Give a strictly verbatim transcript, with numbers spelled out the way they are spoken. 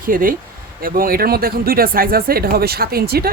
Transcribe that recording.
দেখিয়ে দেই। এবং এটার মধ্যে এখন দুইটা সাইজ আছে, এটা হবে সাত ইঞ্চিটা।